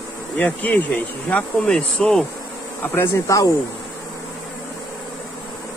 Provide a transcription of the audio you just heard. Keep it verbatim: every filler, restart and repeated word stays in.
E aqui, gente, já começou a apresentar ovo.